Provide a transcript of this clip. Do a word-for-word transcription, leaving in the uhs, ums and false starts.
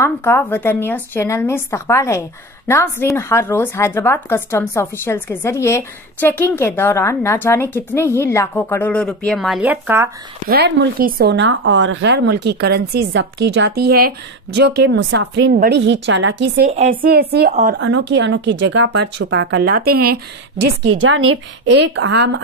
का वतन news channel में इस्तकबाल है। नाज़रीन, हर रोज़ हैदराबाद कस्टम्स ऑफिशियल्स के जरिए चेकिंग के दौरान न जाने कितने ही लाखों करोड़ों रुपए मालियत का गैर मुल्की सोना और गैर मुल्की करेंसी जब्त की जाती है, जो कि मुसाफिरीन बड़ी ही चालाकी से ऐसी ऐसी और अनोखी अनोखी जगह पर छुपा कर लाते हैं, जिसकी जानिब एक आम।